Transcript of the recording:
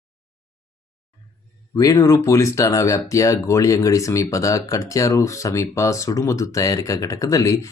Venur police ಠಾಣಾ ವ್ಯಾಪ್ತಿಯ ಗೋಳಿಯಂಗಡಿ ಸಮೀಪದ ಕಡ್ತ್ಯಾರು ಸಮೀಪ ಸುಡುಮದ್ದು ತಯಾರಿಕಾ ಘಟಕದಲ್ಲಿ.